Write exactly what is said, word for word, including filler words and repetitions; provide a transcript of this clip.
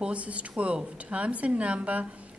Course is twelve times the number.